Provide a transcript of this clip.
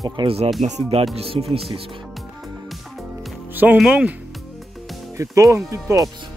Localizado na cidade de São Francisco. São Romão, retorno Pintópolis.